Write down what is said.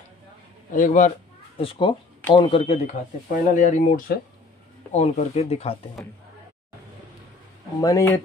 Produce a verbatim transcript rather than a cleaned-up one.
एक बार इसको ऑन करके दिखाते हैं, पैनल या रिमोट से ऑन करके दिखाते हैं। मैंने ये।